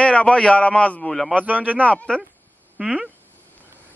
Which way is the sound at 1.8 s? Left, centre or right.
Left.